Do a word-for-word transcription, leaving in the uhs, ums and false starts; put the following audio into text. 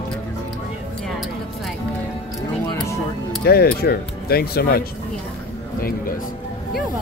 Yeah, it looks like. You don't want to shorten it. Yeah, yeah, sure. Thanks so much. Yeah. Thank you guys. You're welcome.